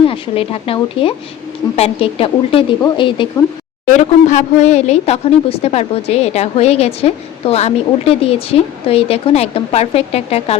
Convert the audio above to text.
আসলে ঢাকনা উঠিয়ে প্যানকেকটা উল্টে দিব। এই দেখুন, এরকম ভাব হয়ে এলেই তখনই বুঝতে পারবো যে এটা হয়ে গেছে। তো আমি উল্টে দিয়েছি। তো এই দেখুন, একদম পারফেক্ট একটা কালার।